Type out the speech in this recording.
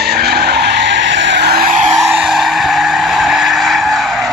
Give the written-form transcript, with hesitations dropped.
(no speech)